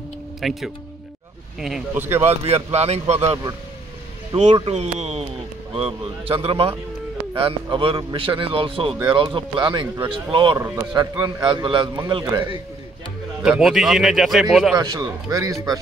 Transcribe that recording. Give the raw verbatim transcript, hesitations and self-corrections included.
Thank you. उसके बाद we are planning for the tour to Chandrama and our mission is also, they are also planning to explore the Saturn as well as Mangal Grah. तो मोदी जी ने जैसे बोला, special, very special.